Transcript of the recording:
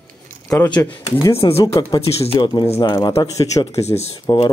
Короче, единственный звук, как потише сделать, мы не знаем. А так все четко здесь. Поворот.